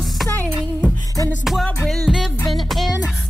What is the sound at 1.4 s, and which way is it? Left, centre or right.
Music, centre.